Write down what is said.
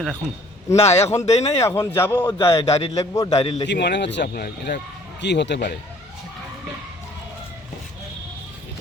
এখন? না, এখন দেই নাই, এখন যাব, ডায়েরি লিখবো, ডায়েরি লিখে কি মনে হচ্ছে আপনার, এটা কি হতে পারে?